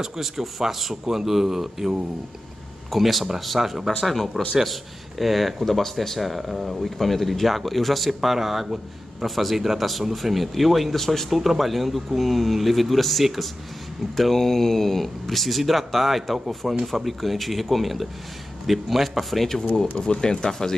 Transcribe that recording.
As coisas que eu faço quando eu começo a brassagem não, o processo, quando abastece o equipamento ali de água, eu já separo a água para fazer a hidratação do fermento. Eu ainda só estou trabalhando com leveduras secas, então precisa hidratar e tal, conforme o fabricante recomenda. Mais para frente eu vou tentar fazer.